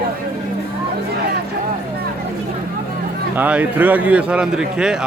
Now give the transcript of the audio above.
아, 이 들어가기 위해 사람들이 이렇게.